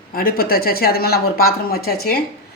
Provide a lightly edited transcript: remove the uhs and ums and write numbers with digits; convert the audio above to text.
அடுப்பத்தை வச்சாச்சு. அது மேலே நம்ம ஒரு பாத்திரம் வச்சாச்சு.